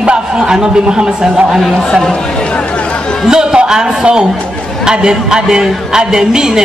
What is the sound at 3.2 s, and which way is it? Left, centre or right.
A man's voice, centre.